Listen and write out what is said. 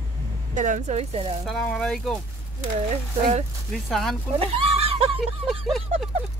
سلام، سوي سلام. السلام عليكم. سحن كله.